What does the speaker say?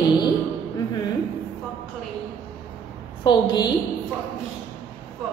Foggy. Foggy. Foggy.